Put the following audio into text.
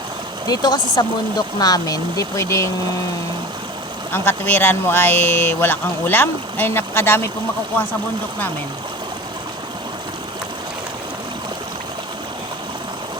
Dito kasi sa bundok namin, hindi pwedeng ang katwiran mo ay wala kang ulam. Ay napakadami pong makukuha sa bundok namin.